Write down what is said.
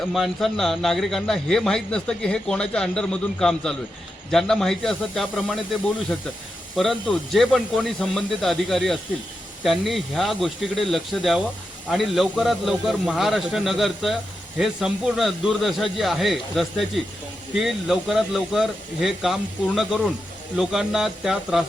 माणसांना, नागरिकांना हे माहीत नसतं की हे कोणाच्या अंडरमधून काम चालू आहे. ज्यांना माहिती असतं त्याप्रमाणे ते बोलू शकतात, परंतु जे पण कोणी संबंधित अधिकारी असतील त्यांनी ह्या गोष्टीकडे लक्ष द्यावं आणि लवकरात लवकर महाराष्ट्र नगरचं हे संपूर्ण दुर्दशा जी आहे रस्त्याची, ती लवकरात लवकर हे काम पूर्ण करून लोकांना त्या त्रास.